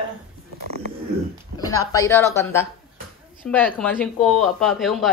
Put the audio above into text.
민아, 아빠 일하러 간다. 신발 그만 신고 아빠 배운 거.